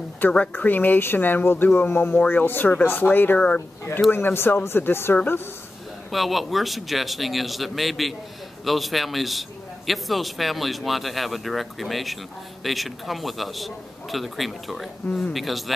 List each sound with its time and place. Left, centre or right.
0.5 s speech: left
6.1 s a man's voice: centre
15.0 s a man's voice: centre
15.3 s a man's voice: centre